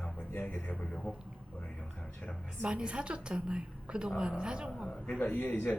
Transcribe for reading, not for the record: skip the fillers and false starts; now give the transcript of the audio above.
한번 이야기를 해보려고 오늘 영상을 촬영을 했습니다. 많이 사줬잖아요. 그동안 사준 거. 그러니까 이게 이제.